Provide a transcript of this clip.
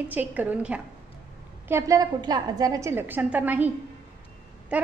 Check करून घ्या की आपल्याला कुठल्या आजाराचे लक्षण तर नाही. तर.